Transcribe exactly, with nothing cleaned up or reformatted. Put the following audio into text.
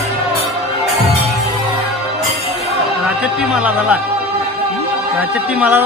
রাতের টিম আলাদা, রাতের টিম আলাদা।